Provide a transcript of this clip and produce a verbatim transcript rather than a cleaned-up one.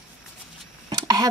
I have